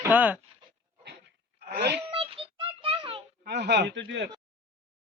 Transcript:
हा. हा.